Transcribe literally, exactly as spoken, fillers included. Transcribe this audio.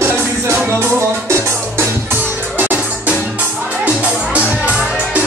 Güzel dalı.